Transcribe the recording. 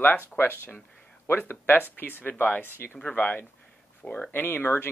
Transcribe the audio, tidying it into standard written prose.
Last question. What is the best piece of advice you can provide for any emerging